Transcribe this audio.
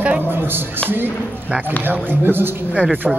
McAnally, the editor of